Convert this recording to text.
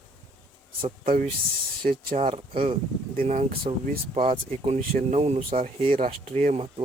2704 अ दिनांक 26/5/1909 नुसार हे राष्ट्रीय महत्त्व.